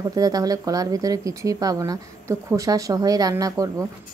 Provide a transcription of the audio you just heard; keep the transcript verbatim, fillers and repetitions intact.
করতে যাই তাহলে কলার ভিতরে কিছুই পাবো না। তো খোসা সহই রান্না করব।